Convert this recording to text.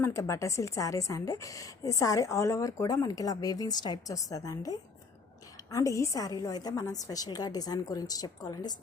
మనకి butter silk saris అండి. ఈ శారీ ఆల్ ఓవర్ కూడా మనకి ఇలా వేవింగ్స్ టైప్స్ వస్తుందండి. అండ్ ఈ శారీలో అయితే మనం స్పెషల్గా డిజైన్ గురించి చెప్పుకోవాలంటే.